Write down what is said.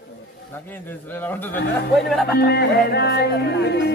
నాకేం తెలుసు ఎలా ఉంటుందో. పోయిన వేళ.